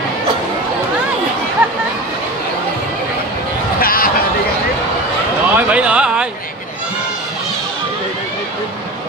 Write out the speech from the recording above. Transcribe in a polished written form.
Rồi bị nữa rồi.